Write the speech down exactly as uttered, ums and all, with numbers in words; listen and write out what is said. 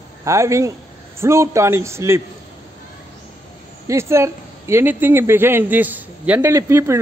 Having flu tonic sleep. Is there anything behind this? Generally people